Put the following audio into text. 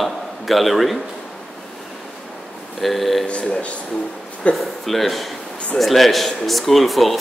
Gallery. Slash school. Slash school for.